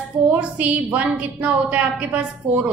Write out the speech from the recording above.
4C1 कितना होता है आपके पास, 4।